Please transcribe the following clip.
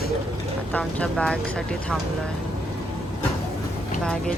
आता आमच्या बॅगसाठी थांबलो आहे. बॅगेज.